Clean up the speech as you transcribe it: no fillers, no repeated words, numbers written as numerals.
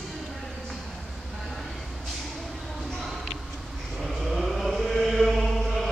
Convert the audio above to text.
Varones.